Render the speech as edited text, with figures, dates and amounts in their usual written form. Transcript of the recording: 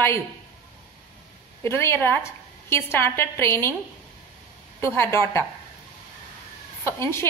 5. Irudayaraj, he started training to her daughter.